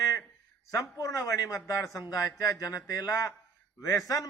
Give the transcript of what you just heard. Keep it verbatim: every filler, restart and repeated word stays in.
संपूर्ण वणी मतदारसंघाच्या जनतेला व्यसन.